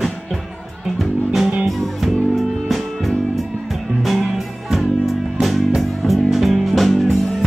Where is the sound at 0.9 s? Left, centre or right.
Centre.